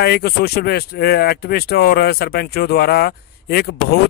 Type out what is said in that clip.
एक social activist और सरपंचों द्वारा एक बहुत।